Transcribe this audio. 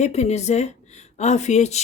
Hepinize afiyet.